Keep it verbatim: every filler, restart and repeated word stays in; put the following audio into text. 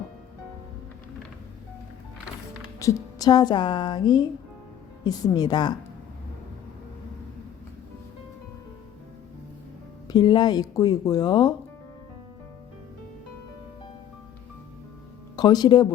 주차장이 있습니다. 빌라 입구이고요. 거실의